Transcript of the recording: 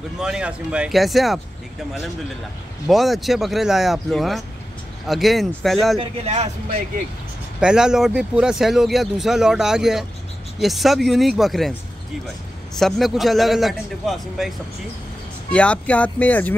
Good morning Asim भाई। कैसे हैं आप? एकदम अल्हम्दुलिल्लाह। बहुत अच्छे बकरे लाए आप लोग। हाँ, अगेन पहला करके लाया आसिम भाई एक एक। पहला लॉट भी पूरा सेल हो गया, दूसरा लॉट आ गया है। ये सब यूनिक बकरे हैं। जी भाई। सब में कुछ अलग अलग। देखो आसिम भाई सबकी। ये आपके हाथ में।